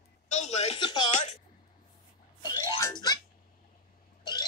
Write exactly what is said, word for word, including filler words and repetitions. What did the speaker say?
Legs apart.